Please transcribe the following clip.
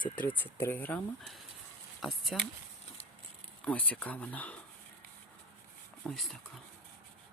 33 грама. А ця ось яка вона. Ось така.